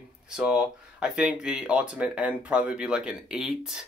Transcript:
So I think the ultimate end probably be like an 8.